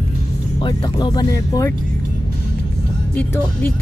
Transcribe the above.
Or Tacloban Airport. Dito.